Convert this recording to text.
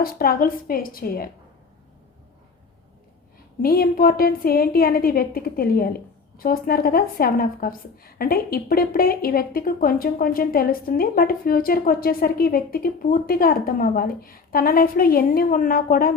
Struggles face చేయాలి. మీ importance ఏంటి అనేది ఈ వ్యక్తికి తెలియాలి. చూస్తున్నారు కదా, 7 ఆఫ్ కప్స్ అంటే ఇప్పుడిప్పుడే ఈ వ్యక్తికి కొంచెం కొంచెం తెలుస్తుంది. బట్ ఫ్యూచర్కి వచ్చేసరికి ఈ వ్యక్తికి పూర్తిగా అర్థం అవ్వాలి. తన లైఫ్లో ఎన్ని ఉన్నా కూడా.